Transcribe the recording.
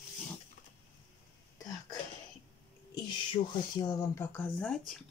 Так, еще хотела вам показать.